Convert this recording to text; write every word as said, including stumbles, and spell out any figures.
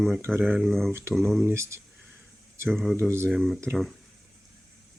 Яка реальна автономність цього дозиметра.